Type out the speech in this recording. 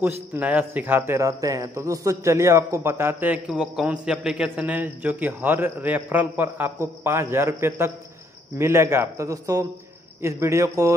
कुछ नया सिखाते रहते हैं। तो दोस्तों चलिए आपको बताते हैं कि वो कौन सी एप्लीकेशन है जो कि हर रेफरल पर आपको 5000 रुपये तक मिलेगा। तो दोस्तों इस वीडियो को